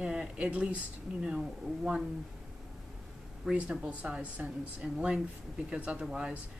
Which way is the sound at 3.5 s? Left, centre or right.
Centre.